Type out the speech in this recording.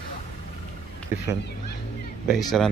Different base.